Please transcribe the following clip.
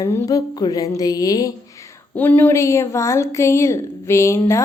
அன்பு குழந்தையே, உன்னுடைய வாழ்க்கையில் வேண்டா.